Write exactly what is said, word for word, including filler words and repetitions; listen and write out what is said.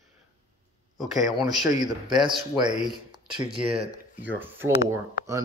Okay, I want to show you the best way to get your floor under.